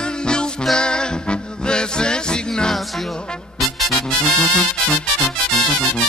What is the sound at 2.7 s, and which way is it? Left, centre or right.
Music, centre.